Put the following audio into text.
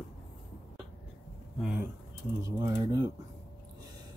Alright, so it's wired up.